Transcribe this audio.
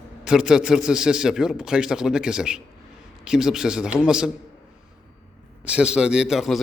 Tır tır tır tır ses yapıyor. Bu kayış takılınca keser. Kimse bu sese takılmasın. Ses var diye de aklınıza.